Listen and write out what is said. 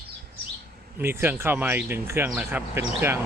มีเครื่องเข้ามาอีกหนึ่งเครื่องนะครับ เป็นเครื่อง